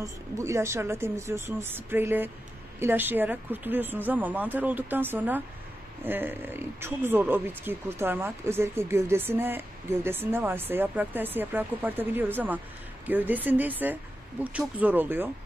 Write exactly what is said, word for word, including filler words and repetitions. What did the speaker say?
Bu ilaçlarla temizliyorsunuz, spreyle ilaçlayarak kurtuluyorsunuz ama mantar olduktan sonra e, çok zor o bitkiyi kurtarmak. Özellikle gövdesine, gövdesinde varsa, yapraktaysa yaprağı kopartabiliyoruz ama gövdesindeyse bu çok zor oluyor.